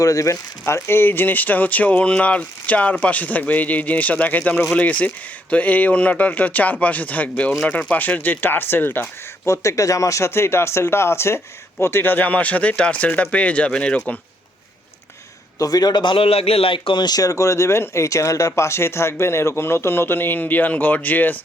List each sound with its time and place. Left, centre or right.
0.0 s speech: left
0.6 s speech: left
9.5 s speech: left; by 14.0 s centre
15.5 s a man's voice: left
16.6 s speech: left